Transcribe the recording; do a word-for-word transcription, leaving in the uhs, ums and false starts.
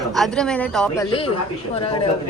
ಅದ್ರ ಮೇಲೆ ಟಾಪಲ್ಲಿ ಹೊರಗಡೆ.